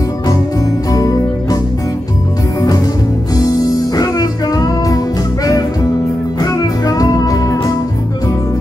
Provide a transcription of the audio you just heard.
Thrill is gone, baby. Thrill is gone for good.